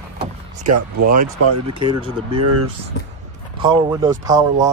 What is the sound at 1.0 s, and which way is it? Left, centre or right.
Speech, right.